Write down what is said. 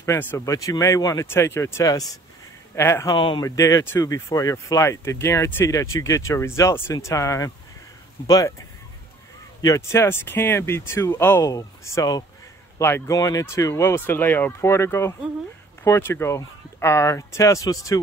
Expensive, but you may want to take your test at home a day or two before your flight to guarantee that you get your results in time. But your test can be too old. So like going into, what was the layover, Portugal? Portugal, our test was too